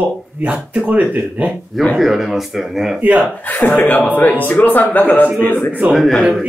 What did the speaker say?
やってこれてるね。よくやれましたよね。いや、いや、まあそれは石黒さんだからっていうね。そう。